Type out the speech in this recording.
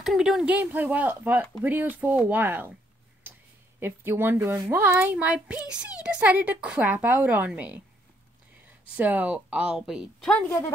Gonna be doing gameplay videos for a while. If you're wondering why, my PC decided to crap out on me. So I'll be trying to get it.